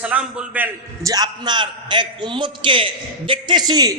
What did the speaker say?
সালাম বলবেন যে আপনার এক উম্মতকে দেখতেছি।